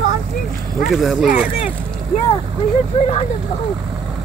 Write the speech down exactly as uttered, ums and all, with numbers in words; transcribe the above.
Look at that lure. Yeah, we should put it on the boat.